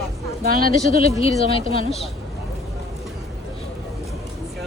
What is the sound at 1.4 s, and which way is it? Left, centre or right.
Speech, left.